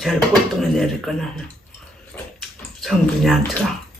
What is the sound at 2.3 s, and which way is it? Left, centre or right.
Bathtub, centre.